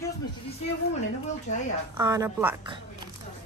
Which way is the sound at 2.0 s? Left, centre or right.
Centre.